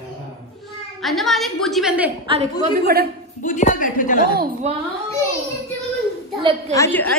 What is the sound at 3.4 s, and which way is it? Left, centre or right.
Speech, left.